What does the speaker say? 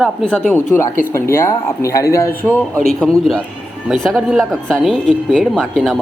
આપની સાથે હું છું રાકેશ પંડ્યા. આપ નિહાળી રહ્યા છો અડીખમ ગુજરાત. મહીસાગર જિલ્લા કક્ષાની એક પેડ મા કે નામ.